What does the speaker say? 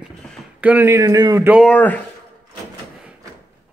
Gonna need a new door.